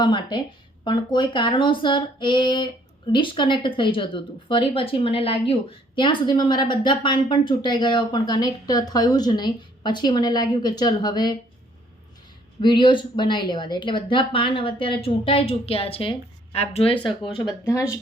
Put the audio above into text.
માટે, પણ કોઈ કારણોસર એ ડિસ્કનેક્ટ થઈ જતું હતું. ફરી પછી મને લાગ્યું, ત્યાં સુધીમાં મારા બધા પાન પણ ચૂંટાઈ ગયા, પણ કનેક્ટ થયું જ નહીં. પછી મને લાગ્યું કે ચલ, હવે વિડીયો જ બનાવી લેવા દે. એટલે બધા પાન હવે અત્યારે ચૂંટાઈ ચૂક્યા છે. આપ જોઈ શકો છો બધા જ.